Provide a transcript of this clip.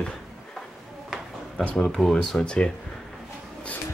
That's where the pool is, so it's here.